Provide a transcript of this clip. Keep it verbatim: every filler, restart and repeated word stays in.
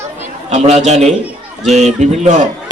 আমরা জানি যে বিভিন্ন।